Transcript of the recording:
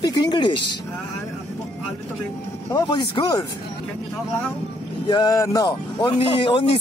Speak English. A little bit. Oh, but it's good. Can you talk loud? Yeah, no. Only.